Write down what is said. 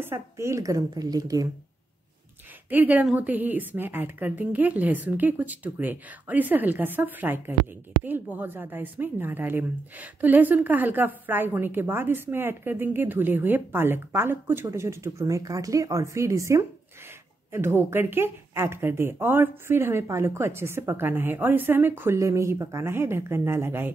सा तेल गरम कर लेंगे। तेल गरम होते ही इसमें ऐड कर देंगे लहसुन के कुछ टुकड़े और इसे हल्का सा फ्राई कर लेंगे। तेल बहुत ज़्यादा इसमें ना डालें। तो लहसुन का हल्का फ्राई होने के बाद इसमें ऐड कर देंगे धुले हुए पालक। पालक को छोटे छोटे टुकड़ों में काट ले और फिर इसे धो करके ऐड कर दे। और फिर हमें पालक को अच्छे से पकाना है और इसे हमें खुले में ही पकाना है, ढक्कन ना लगाए।